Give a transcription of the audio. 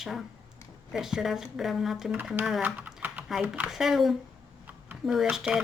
Pierwszy raz gram na tym kanale na Hypixelu. Był jeszcze